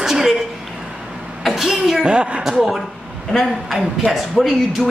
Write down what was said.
Get it. I came here to have it towed, and I'm pissed. What are you doing?